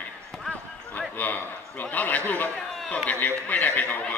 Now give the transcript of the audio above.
ว่ารองเท้าหลายคู่ครับก็เกิดเร็วไม่ได้ไปเอามา